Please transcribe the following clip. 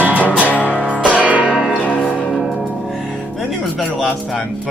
The ending was better last time.